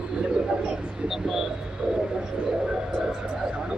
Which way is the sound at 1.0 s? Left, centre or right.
Centre.